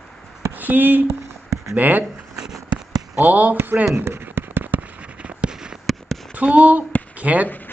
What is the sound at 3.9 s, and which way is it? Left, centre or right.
Fireworks, right.